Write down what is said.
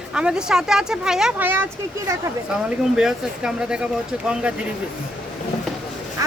আমাদের সাথে আছে ভাইয়া। ভাইয়া, আজকে কি দেখাবে? আসসালামু আলাইকুম ভিউয়ার্স, আজকে আমরা দেখাবো হচ্ছে গঙ্গা থ্রি পিস।